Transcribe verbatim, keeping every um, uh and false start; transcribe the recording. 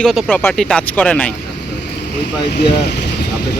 ব্যক্তিগত property touch করে নাই। ওই পাশ দিয়ে আপনি।